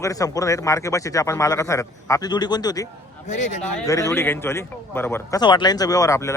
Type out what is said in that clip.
वगैरे संपूर्ण आहेत. मार्के भाषेचे आपण मालक असणार आहेत. आपली जोडी कोणती होती? घरी आहे त्यांची. घरी जोडी घ्यायची वाली, बरोबर. कसं वाटला यांचा व्यवहार आपल्याला?